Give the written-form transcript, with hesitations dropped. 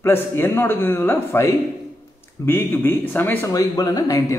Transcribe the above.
Plus என்னோட இதில் 5, பிக்கு பி, சமேஷன் ஒய்க்கு பதில் என்ன? 99.